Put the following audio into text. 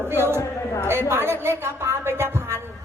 เดียวไอ้ปลาเล็กๆกับปลาเบญจพรรณ